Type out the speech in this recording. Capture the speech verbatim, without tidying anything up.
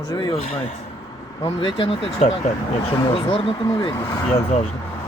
Може, ви його знаєте. Вам витягнути чи так? Так, так, якщо В можна. Розгорнутому виді. Як завжди.